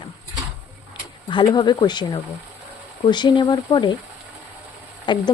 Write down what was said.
ভালোভাবে কষিয়ে নেব। কষিয়ে নেওয়ার পরে একদম।